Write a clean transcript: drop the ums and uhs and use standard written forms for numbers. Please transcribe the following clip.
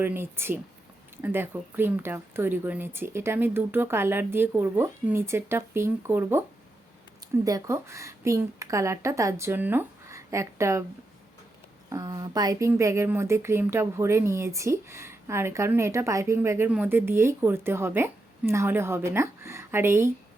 নিচ্ছি। দেখো ক্রিমটা তৈরি করে নিচ্ছি। এটা আমি দুটো কালার দিয়ে করব, নিচেরটা পিঙ্ক করব। দেখো পিঙ্ক কালারটা, তার জন্য একটা পাইপিং ব্যাগের মধ্যে ক্রিমটা ভরে নিয়েছি। আর কারণ এটা পাইপিং ব্যাগের মধ্যে দিয়েই করতে হবে, না হলে হবে না। আর এই